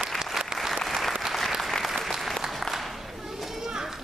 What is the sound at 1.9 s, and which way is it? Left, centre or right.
Applause, centre.